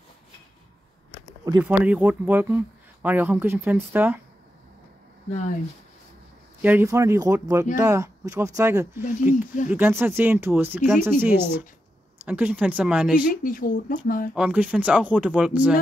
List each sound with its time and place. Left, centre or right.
1.4 s speech: centre
6.6 s speech: centre
13.3 s speech: left
14.3 s speech: centre